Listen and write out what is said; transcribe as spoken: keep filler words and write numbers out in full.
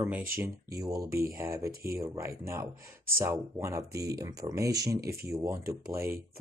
Information you will be have it here right now. So one of the information, if you want to play.